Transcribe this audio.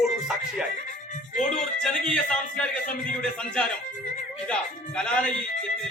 കോഡൂർ സാക്ഷിയായി. കോഡൂർ ജനകീയ സാംസ്കാരിക സമിതിയുടെ സഞ്ചാരം ഇതാ കലാലയിൽ എത്തി.